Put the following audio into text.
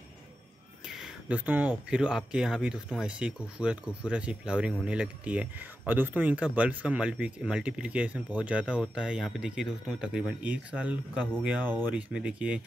दोस्तों फिर आपके यहाँ भी दोस्तों ऐसी खूबसूरत खूबसूरत सी फ्लावरिंग होने लगती है। और दोस्तों इनका बल्ब्स का मल्टीप्लिकेशन बहुत ज़्यादा होता है। यहाँ पे देखिए दोस्तों तकरीबन 1 साल का हो गया और इसमें देखिए।